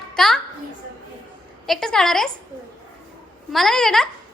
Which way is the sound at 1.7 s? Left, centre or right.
Centre.